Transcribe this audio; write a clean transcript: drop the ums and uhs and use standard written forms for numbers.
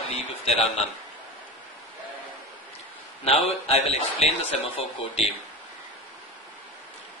Leave if there are none. Now I will explain the semaphore code to you.